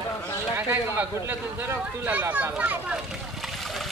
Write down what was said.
କାଁ କାଁ ଘୁଟଲେ ତୁଲତେ ତୁଲା।